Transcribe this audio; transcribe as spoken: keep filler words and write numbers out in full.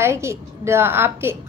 है कि आपके।